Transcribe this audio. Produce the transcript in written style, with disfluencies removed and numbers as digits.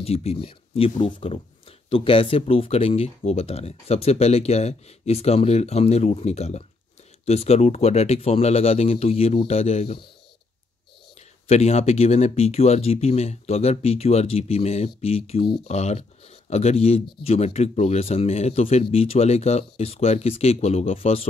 GP में, ये proof करो। तो कैसे प्रूफ करेंगे वो बता रहे हैं। सबसे पहले क्या है, इसका हमने रूट निकाला, तो इसका root quadratic formula लगा देंगे तो ये रूट आ जाएगा। फिर यहाँ पे गिवन है PQR GP में है, तो अगर PQR GP में है, PQR अगर ये ज्योमेट्रिक प्रोग्रेशन में है तो फिर बीच वाले का स्क्वायर किसके इक्वल होगा, फर्स्ट।